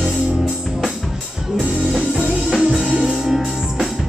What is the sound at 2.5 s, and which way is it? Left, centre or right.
Music, right.